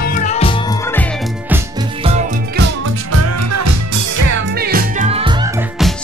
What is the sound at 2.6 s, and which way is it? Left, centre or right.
Music, right.